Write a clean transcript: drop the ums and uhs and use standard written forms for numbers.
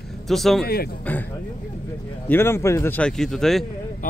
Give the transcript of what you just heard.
Tu są... Nie wiadomo po ile te czajki tutaj.